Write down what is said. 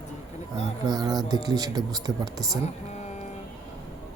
আপনারা দেখলেই সেটা বুঝতে পারতেছেন।